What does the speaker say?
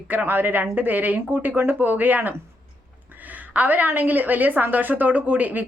വിക്രം അവരെ രണ്ടുപേരെയും കൂട്ടിക്കൊണ്ട് പോവുകയാണ്. അവരാണെങ്കിൽ വലിയ സന്തോഷത്തോടു കൂടി.